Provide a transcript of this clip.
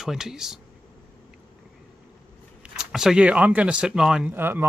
20s. So yeah, I'm going to set mine.